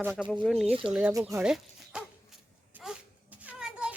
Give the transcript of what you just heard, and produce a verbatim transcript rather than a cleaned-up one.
জামা কাপড়গুলো নিয়ে চলে যাব ঘরে।